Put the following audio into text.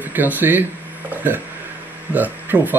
If you can see that profile.